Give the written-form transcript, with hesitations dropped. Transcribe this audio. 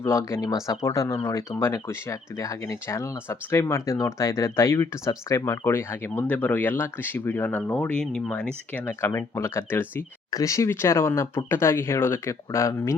ವ್ಲಾಗ್ಗೆ ನಿಮ್ಮ ಸಪೋರ್ಟನ್ನು ನೋಡಿ ತುಂಬಾ ಖುಷಿ ಆಗ್ತಿದೆ. ಹಾಗೆಯೇ ಚಾನಲ್ನ ಸಬ್ಸ್ಕ್ರೈಬ್ ಮಾಡದೆ ನೋಡ್ತಾ ಇದ್ದರೆ ದಯವಿಟ್ಟು ಸಬ್ಸ್ಕ್ರೈಬ್ ಮಾಡ್ಕೊಳ್ಳಿ. ಹಾಗೆ ಮುಂದೆ ಬರೋ ಎಲ್ಲ ಕೃಷಿ ವಿಡಿಯೋನ ನೋಡಿ ನಿಮ್ಮ ಅನಿಸಿಕೆಯನ್ನು ಕಮೆಂಟ್ ಮೂಲಕ ತಿಳಿಸಿ. ಕೃಷಿ ವಿಚಾರವನ್ನು ಪುಟ್ಟದಾಗಿ ಹೇಳೋದಕ್ಕೆ ಕೂಡ.